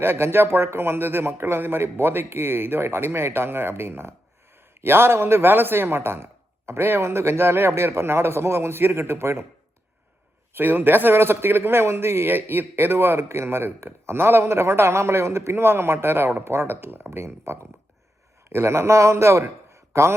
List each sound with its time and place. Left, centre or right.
0.0 s a man's voice: right
10.5 s a man's voice: right